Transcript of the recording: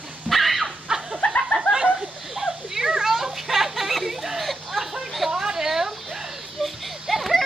You're okay. I got him. That hurt.